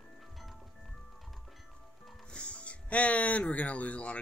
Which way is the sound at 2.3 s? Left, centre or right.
Left.